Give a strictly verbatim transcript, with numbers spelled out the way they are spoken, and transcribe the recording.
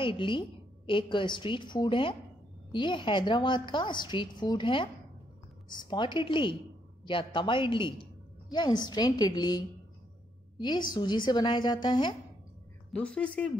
इडली एक street food है। ये हैदराबाद का स्ट्रीट फूड है। स्पॉट इडली या तवा इडली या इंस्टेंट इडली ये सूजी से बनाया जाता है। दोस्तों, इसे।